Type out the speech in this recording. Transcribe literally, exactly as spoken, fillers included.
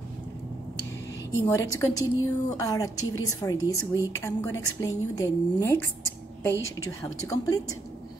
In order to continue our activities for this week, I'm gonna explain you the next page you have to complete.